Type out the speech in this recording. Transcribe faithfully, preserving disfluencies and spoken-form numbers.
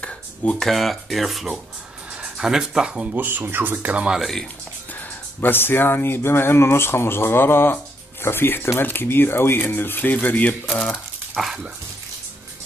وك airflow. هنفتح ونبص ونشوف الكلام على إيه. بس يعني بما انه نسخة مصغرة ففي احتمال كبير قوي ان ال flavor يبقى أحلى.